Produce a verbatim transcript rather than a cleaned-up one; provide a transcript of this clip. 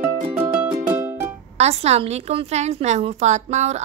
अस्सलाम वालेकुम फ्रेंड्स, मैं हूं फ़ातिमा और।